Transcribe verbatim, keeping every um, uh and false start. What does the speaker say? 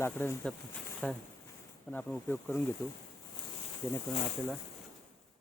लाकडांचा पण आपण उपयोग करून घेतो, जेणेकरून आपल्याला.